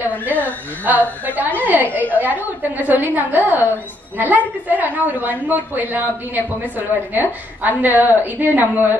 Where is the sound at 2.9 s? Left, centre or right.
Right.